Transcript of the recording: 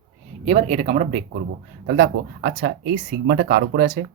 এবার এটাকে আমরা ব্রেক করব। তাহলে দেখো, আচ্ছা, এই সিগমাটা কার উপরে আছে?